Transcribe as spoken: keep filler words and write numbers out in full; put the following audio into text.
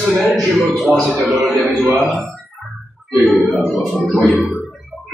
Semaine, je m'octroie cet vol dérisoire et à votre joyeux.